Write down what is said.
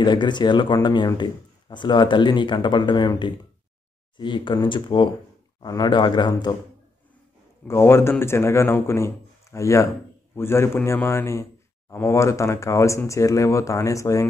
దగ్గర చీరలు కొనడం ఏమిటి? అసలు ఆ తల్లి నీ కంటపడడం ఏమిటి? చీ, ఇక్కడి నుంచి పో అన్నాడు ఆగ్రహంతో. గోవర్ధనుడు చిన్నగా నవ్వుకుని, అయ్యా, పూజారి పుణ్యమా అని అమ్మవారు తనకు కావలసిన చీరలేవో తానే స్వయంగా.